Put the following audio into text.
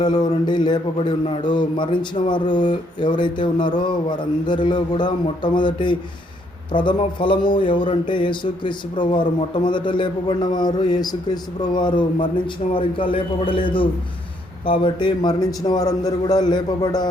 నుండి లేపబడి ఉన్నాడు. మరణించిన వారు ఎవరైతే ఉన్నారో వారందరిలో కూడా మొట్టమొదటి ప్రథమ ఫలము ఎవరంటే యేసుక్రీస్తు ప్రభువారు. మొట్టమొదట లేపబడిన వారు యేసుక్రీస్తు ప్రభువారు. మరణించిన వారు ఇంకా లేపబడలేదు. కాబట్టి మరణించిన వారందరూ కూడా.